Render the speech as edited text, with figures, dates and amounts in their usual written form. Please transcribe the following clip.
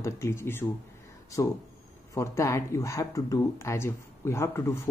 The glitch issue. So for that you have to do as if we have to do.